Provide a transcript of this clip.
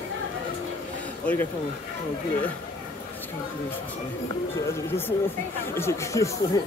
Oh, ik heb gewoon. Oh, ik.